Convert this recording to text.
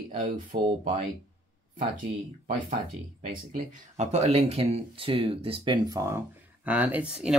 04 by Fadgi, basically. I'll put a link in to this bin file, and it's, you know,